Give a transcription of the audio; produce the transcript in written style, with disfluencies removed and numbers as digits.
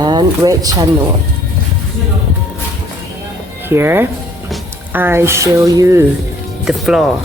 And red channel. Here I show you the floor.